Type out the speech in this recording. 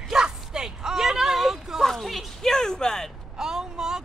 Disgusting! Oh You're not even fucking human! Oh my.